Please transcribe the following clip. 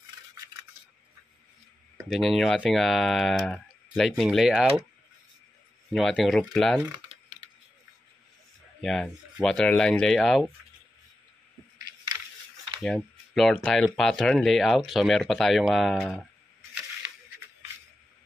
Then yan yung ating lightning layout, yung ating roof plan. Yan, water line layout. Yan, floor tile pattern layout. So meron pa tayong